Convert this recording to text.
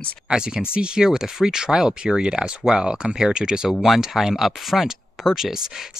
As you can see here, with a free trial period as well, compared to just a one-time upfront purchase.